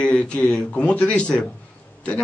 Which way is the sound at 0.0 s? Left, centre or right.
Centre.